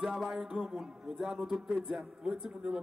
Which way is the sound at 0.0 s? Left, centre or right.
Centre.